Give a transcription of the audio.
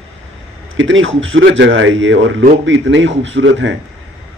इतनी खूबसूरत जगह है ये और लोग भी इतने ही खूबसूरत हैं।